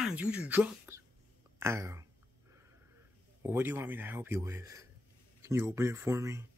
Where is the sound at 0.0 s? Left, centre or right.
Centre.